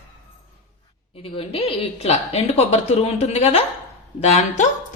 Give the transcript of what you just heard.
ఇదిగోండి, ఇట్లా ఎండు కొబ్బరి తురుము ఉంటుంది కదా, దాంతో.